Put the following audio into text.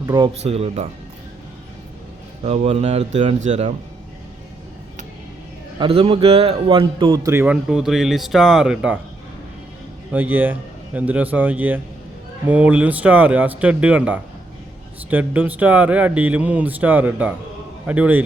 ഡ്രോപ്സുകൾ കേട്ടോ. അതുപോലെ തന്നെ അടുത്ത് കാണിച്ചു തരാം. അടുത്ത് നമുക്ക് 1 2 3 1 2 3 സ്റ്റാർ കേട്ടോ. നോക്കിയേ, എന്ത് രസമാണ് നോക്കിയേ. മുകളിലും സ്റ്റാർ, ആ സ്റ്റഡ് കണ്ട, സ്റ്റഡും സ്റ്റാർ, അടിയിലും 3 സ്റ്റാർ കേട്ടോ. അടിപൊളി.